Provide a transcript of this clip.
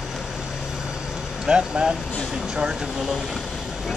That man is in charge of the loading.